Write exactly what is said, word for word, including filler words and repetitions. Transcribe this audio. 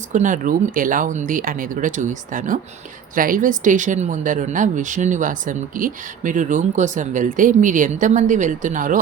తీసుకున్న రూమ్ ఎలా ఉంది అనేది కూడా చూపిస్తాను. రైల్వే స్టేషన్ ముందరున్న విష్ణు నివాసంకి మీరు రూమ్ కోసం వెళ్తే మీరు ఎంతమంది వెళ్తున్నారో.